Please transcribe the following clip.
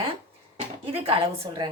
இதுக்கு அளவு சொல்கிறேங்க.